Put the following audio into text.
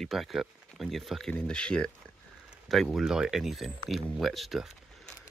Backup when you're fucking in the shit. They will light anything, even wet stuff.